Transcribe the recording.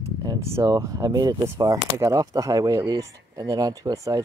And so I made it this far. I got off the highway at least, and then onto a side